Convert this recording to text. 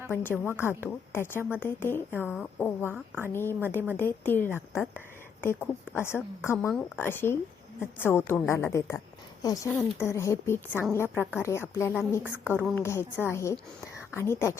आपण जेव्हा खातो त्याच्यामध्ये ते ओवा आणि मध्ये मध्ये तीळ लागतात, ते खूप असं खमंग अशी चव तोंडाला देतात. याच्यानंतर हे पीठ चांगल्या प्रकारे आपल्याला मिक्स करून घ्यायचं आहे आणि त्याच्या.